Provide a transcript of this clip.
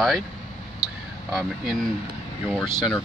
In your center